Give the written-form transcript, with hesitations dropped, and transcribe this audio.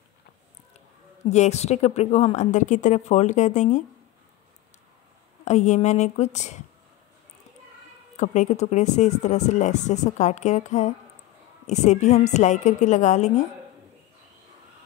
ये एक्स्ट्रा कपड़े को हम अंदर की तरफ फोल्ड कर देंगे। और ये मैंने कुछ कपड़े के टुकड़े से इस तरह से लेस जैसा काट के रखा है, इसे भी हम सिलाई करके लगा लेंगे।